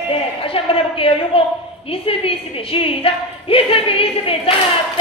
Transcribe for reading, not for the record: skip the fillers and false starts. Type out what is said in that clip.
네, 다시 한번 해볼게요. 요거 이슬비 이슬비 시작. 이슬비 이슬비 짜.